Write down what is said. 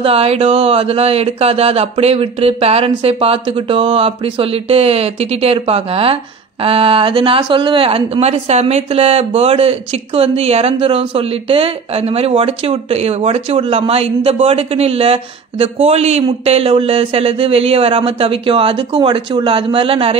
ஆயிடும், அதெல்லாம் எடுக்காத, அதை அப்படியே விட்டுரு, பேரண்ட்ஸே பார்த்துக்கிட்டோம் அப்படி சொல்லிட்டு திட்டிகிட்டே இருப்பாங்க. அது நான் சொல்லுவேன், அந்த மாதிரி சமயத்தில் பேர்டு சிக்கு வந்து இறந்துரும் சொல்லிட்டு அந்த மாதிரி உடச்சி விடலாமா, இந்த பேர்டுக்குன்னு இல்லை, இந்த கோழி முட்டையில் உள்ள சிலது வெளியே வராமல் தவிக்கும், அதுக்கும் உடச்சி விடலாம். அது மாதிரிலாம் நிறைய.